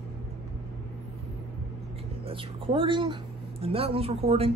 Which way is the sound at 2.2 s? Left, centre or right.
Centre.